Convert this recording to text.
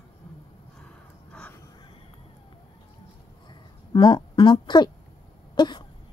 もっとい。